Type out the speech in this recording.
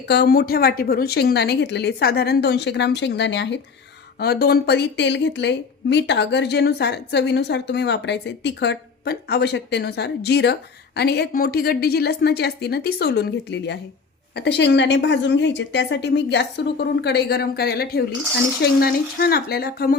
एक मोठ्या वाटी भरून शेंगदाणे घेतलेले, साधारण 200 ग्राम शेंगदाणे आहेत. 2 पळी तेल घेतले, मीठ गरजेनुसार चवीनुसार तुम्ही वापरायचे, तिखट पण आवश्यकतेनुसार, जिरं आणि एक मोठी गड्डी जी लसणाची असते ना ती सोलून घेतलेली आहे. आता शेंगदाणे भाजून घ्यायचे, त्यासाठी मी गॅस सुरू करून कढई गरम करायला ठेवली आणि शेंगदाणे छान आपल्याला खमंग.